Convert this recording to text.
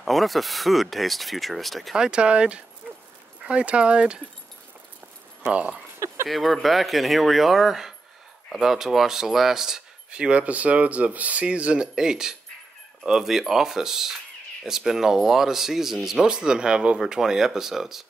I wonder if the food tastes futuristic. High tide. High tide. Aw. Okay, we're back and here we are, about to watch the last few episodes of season 8 of The Office. It's been a lot of seasons. Most of them have over 20 episodes.